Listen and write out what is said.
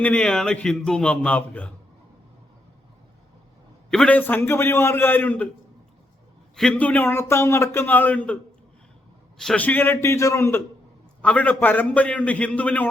എങ്ങനെയാണ് ഹിന്ദു നന്നാവുക? ഇവിടെ സംഘപരിവാറുകാരുണ്ട്, ഹിന്ദുവിനെ ഉണർത്താൻ നടക്കുന്ന ആളുണ്ട്, ശശികല ടീച്ചറുണ്ട്, അവരുടെ പരമ്പരയുണ്ട് ഹിന്ദുവിനെ.